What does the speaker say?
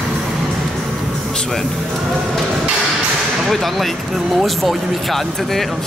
I'm sweating. I've only done like the lowest volume you can today. I'm